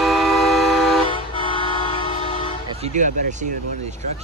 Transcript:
If you do, I better see you in one of these trucks.